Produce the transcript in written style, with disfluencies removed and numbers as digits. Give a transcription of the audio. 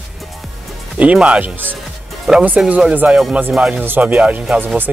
E imagens, para você visualizar algumas imagens da sua viagem caso você